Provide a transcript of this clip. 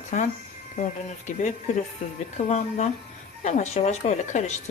Zaten gördüğünüz gibi pürüzsüz bir kıvamda. Yavaş yavaş böyle karıştırıyorum.